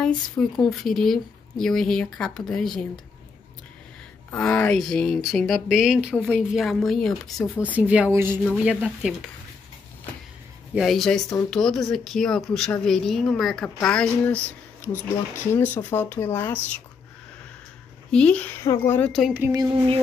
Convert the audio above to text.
Mas fui conferir e eu errei a capa da agenda. Ai, gente, ainda bem que eu vou enviar amanhã, porque se eu fosse enviar hoje não ia dar tempo. E aí já estão todas aqui, ó, com chaveirinho, marca-páginas, os bloquinhos, só falta o elástico. E agora eu tô imprimindo um.